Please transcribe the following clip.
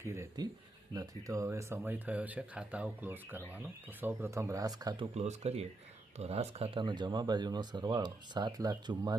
રહેતી નથી. તો હવે સમય થયો છે ખાતાઓ ક્લોઝ કરવાનો. તો સૌપ્રથમ રાસ ખાતું ક્લોઝ કરીએ તો રાસ ખાતાનો જમા બાજુનો સરવાળો 7,44.